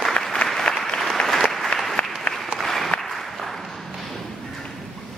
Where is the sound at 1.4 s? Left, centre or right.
Centre.